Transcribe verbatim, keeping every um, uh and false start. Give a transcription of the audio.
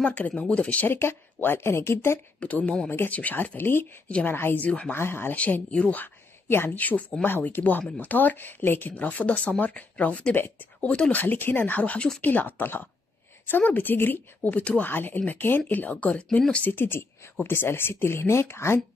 كانت موجودة في الشركة وقلقانة جدا، بتقول ماما ما جاتش مش عارفة ليه. جمال عايز يروح معاها علشان يروح يعني يشوف أمها ويجيبوها من المطار، لكن رافضة سمر رفض بات، وبتقول له خليك هنا أنا هروح أشوف إيه اللي عطلها. سمر بتجري وبتروح على المكان اللي أجرت منه الست دي، وبتسأل الست اللي هناك عن.